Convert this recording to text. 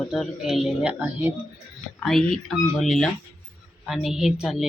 तर केलेल्या आहेत. आई अंगोलीला आणि हे चालले.